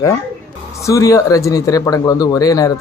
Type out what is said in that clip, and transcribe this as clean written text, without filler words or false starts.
சூர்யா ரஜினி திரைப்படங்கள் வந்து ஒரே நேரத்தில்.